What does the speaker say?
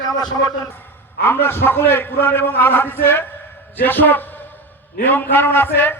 আমরা সমর্থন। আমরা সকলে কুরআন এবং আল হাদিসে যেসব নিয়ম কানুন আছে।